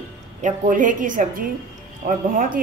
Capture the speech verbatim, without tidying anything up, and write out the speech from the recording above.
या कोल्हे की सब्जी और बहुत ही।